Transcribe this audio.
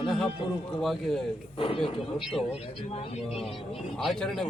ಮನಃಪೂರ್ವಕವಾಗಿ ಕೊಡಬೇಕೆ ಹೊರತು ಆಚರಣೆ.